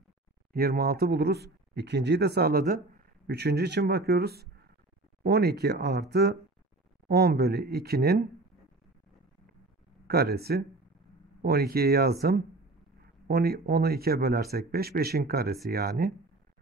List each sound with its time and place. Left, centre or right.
0.5 s speech: right
10.0 s speech: right